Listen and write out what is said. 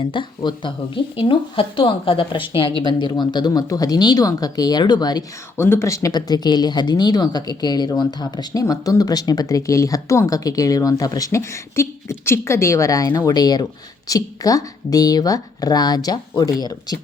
ಅಂತ ಓದ್ತಾ ಹೋಗಿ. ಇನ್ನು 10 ಅಂಕದ ಪ್ರಶ್ನೆಯಾಗಿ ಬಂದಿರುವಂಥದ್ದು ಮತ್ತು 15 ಅಂಕಕ್ಕೆ ಎರಡು ಬಾರಿ, ಒಂದು ಪ್ರಶ್ನೆ ಪತ್ರಿಕೆಯಲ್ಲಿ 15 ಅಂಕಕ್ಕೆ ಕೇಳಿರುವಂತಹ ಪ್ರಶ್ನೆ, ಮತ್ತೊಂದು ಪ್ರಶ್ನೆ ಪತ್ರಿಕೆಯಲ್ಲಿ 10 ಅಂಕಕ್ಕೆ ಕೇಳಿರುವಂತಹ ಪ್ರಶ್ನೆ. ಚಿಕ್ಕ ದೇವರಾಯನ ಒಡೆಯರು, ಚಿಕ್ಕ ದೇವರಾಜ ಒಡೆಯರು. ಚಿಕ್ಕ.